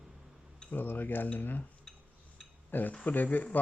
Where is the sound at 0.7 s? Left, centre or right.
Left.